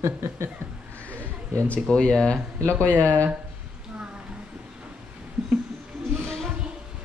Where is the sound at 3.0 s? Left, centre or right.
Left.